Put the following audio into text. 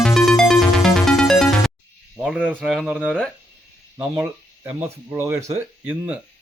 വളരെ സ്നേഹം നിറഞ്ഞവരെ, നമ്മൾ MS bloggers ഇന്ന്